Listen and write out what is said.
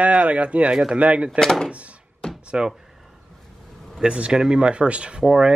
I got the magnet things. So this is going to be my first foray.